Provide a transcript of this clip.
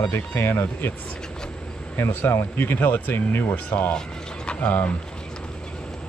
A big fan of its handle styling. You can tell it's a newer saw.